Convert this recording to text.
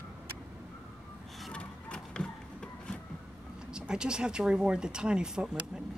So I just have to reward the tiny foot movement.